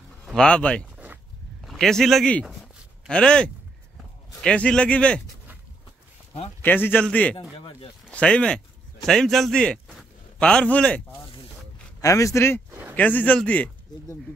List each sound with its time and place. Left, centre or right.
0.3 s a man's voice: centre
0.9 s a sound: right
1.6 s a man's voice: centre
6.6 s a man's voice: left
12.0 s a man's voice: left
12.9 s a man's voice: left